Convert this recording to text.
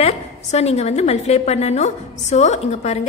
So நீங்கள் வந்து multiply பண்ணணும். ஸோ இங்கே பாருங்க.